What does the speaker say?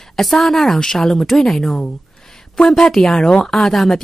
အစားအနာတောင်ရှာလို့မတွေ့နိုင်တော့ဘူး။ပွင့်ဖတ်တွေကတော့အာသာမ